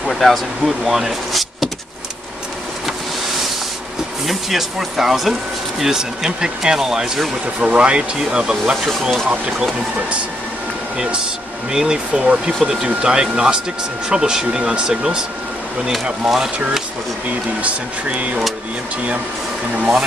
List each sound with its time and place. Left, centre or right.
0.0 s speech: centre
4.3 s speech: centre
7.6 s speech: right
11.7 s speech: centre
17.6 s speech: right